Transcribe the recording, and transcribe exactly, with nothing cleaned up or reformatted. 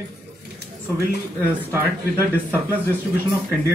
So we'll uh, start with the dis- surplus distribution of candidate.